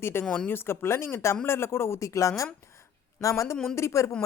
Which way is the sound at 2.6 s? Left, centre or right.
Left.